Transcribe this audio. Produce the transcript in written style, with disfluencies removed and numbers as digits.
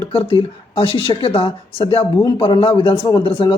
करतील अशी शक्यता सध्या भूम परांडा विधानसभा मतदारसंघात.